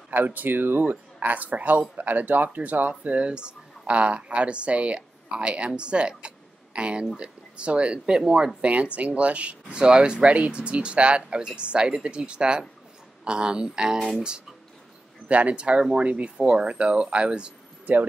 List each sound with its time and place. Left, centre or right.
0.1 s speech: right
1.2 s speech: right; by 13.9 s centre
15.2 s speech: right